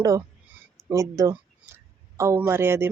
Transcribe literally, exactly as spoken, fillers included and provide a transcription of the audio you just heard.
ಇದ್ದು ಅವು ಮರ್ಯಾದೆ.